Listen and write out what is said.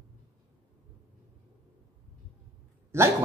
Likewise.